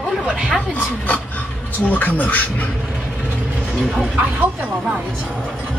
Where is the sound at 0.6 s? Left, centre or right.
Left.